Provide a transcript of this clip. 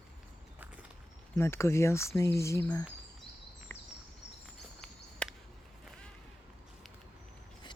Matko wiosny i zimy.